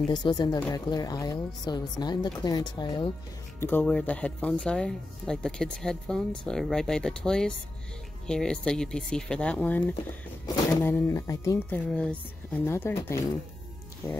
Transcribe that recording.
This was in the regular aisle, so it was not in the clearance aisle. Go where the headphones are, like the kids' headphones, or right by the toys. Here is the UPC for that one. And then I think there was another thing. Where